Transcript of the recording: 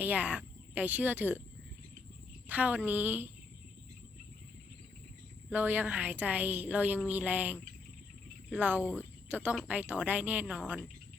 อย่างแต่เชื่อเถอะ ถ้าวันนี้ เรายังหายใจ เรายังมีแรง เราจะต้องไปต่อได้แน่นอน